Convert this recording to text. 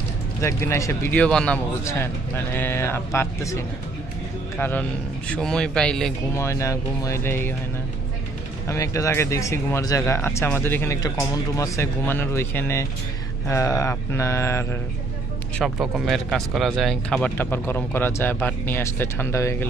একদিন এসে ভিডিও বানাবো, বুঝছেন, মানে পারতেছি না, কারণ সময় পাইলে ঘুমায় না, ঘুমাইলে এই হয় না। আমি একটা জায়গায় দেখছি ঘুমার জায়গা। আচ্ছা, আমাদের এখানে একটা কমন রুম আছে ঘুমানোর, ওইখানে আপনার সব রকমের কাজ করা যায়, খাবার টাবার গরম করা যায়, ভাত নিয়ে আসলে ঠান্ডা হয়ে গেলে।